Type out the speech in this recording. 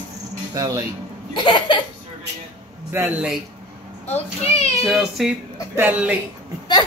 Deli. Deli. Okay. Chelsea Deli.